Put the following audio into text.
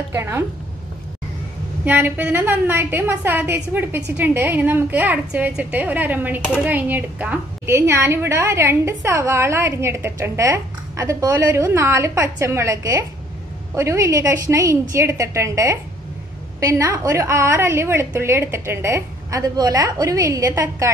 വെക്കണം. ഞാനിപ്പോൾ ഇതിനെ നന്നായിട്ട് മസാല തേച്ച് പിടിപ്പിച്ചിട്ടുണ്ട്. ഇനി നമുക്ക് അടച്ചു വെച്ചിട്ട് ഒരു അരമണിക്കൂർ കഴിഞ്ഞെടുക്കാം. ഞാനിവിടെ 2 സവാള അരിഞ്ഞെടുത്തിട്ടുണ്ട്. അതുപോലെ ഒരു 4 പച്ചമുളക്, ഒരു വലിയ കഷ്ണം ഇഞ്ചി എടുത്തിട്ടുണ്ട്. പിന്നെ ഒരു 6 അല്ലി വെളുത്തുള്ളി എടുത്തിട്ടുണ്ട്. അതുപോലെ ഒരു വലിയ തക്കാളി.